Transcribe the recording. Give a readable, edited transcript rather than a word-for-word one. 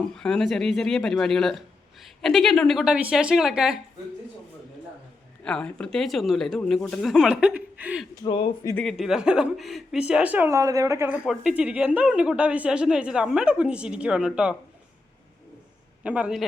അങ്ങനെ ചെറിയ ചെറിയ പരിപാടികൾ. എന്തൊക്കെയുണ്ട് ഉണ്ണിക്കുട്ട വിശേഷങ്ങളൊക്കെ? ആ, പ്രത്യേകിച്ചൊന്നുമില്ല. ഇത് ഉണ്ണിക്കുട്ടന്റെ നമ്മുടെ ട്രോഫി ഇത് കിട്ടിയതാണ്. വിശേഷമുള്ള ആളിത് എവിടെ കിടന്ന് പൊട്ടിച്ചിരിക്കുക. എന്താ ഉണ്ണിക്കുട്ട വിശേഷം എന്ന് ചോദിച്ചത് അമ്മയുടെ കുഞ്ഞ് ചിരിക്കുവാണ് കേട്ടോ. ഞാൻ പറഞ്ഞില്ലേ.